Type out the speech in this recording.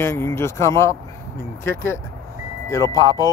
And you can just come up, you can kick it, it'll pop open.